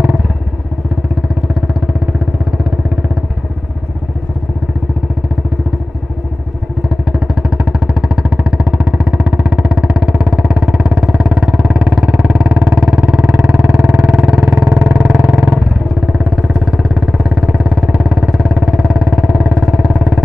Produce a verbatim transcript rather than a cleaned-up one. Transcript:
(no speech)